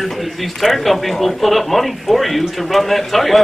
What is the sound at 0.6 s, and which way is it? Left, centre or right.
A man's voice, centre.